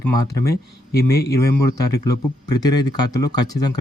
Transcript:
మాత్రమే ఈ మే 23 తారీఖు లోపు ప్రతి రైతు ఖాతాలో ఖచ్చితంగా.